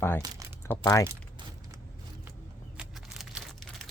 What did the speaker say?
ไป เข้าไป